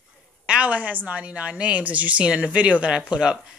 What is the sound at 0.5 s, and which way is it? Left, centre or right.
A woman's voice, right.